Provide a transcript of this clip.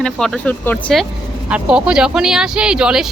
এখানে ফটোশুট করছে। আর পকো যখনই আসে এই জলের।